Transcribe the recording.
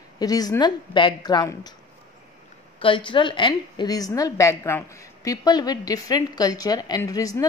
Regional background. Cultural and regional background. People with different culture and regional